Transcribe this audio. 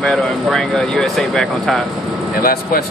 Medal and bring USA back on top. And last question.